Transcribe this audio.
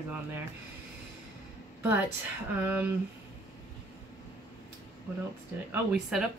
On there. But what else did I, oh, we set up